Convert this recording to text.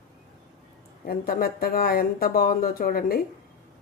ఎంత మెత్తగా ఎంత బాగుందో చూడండి.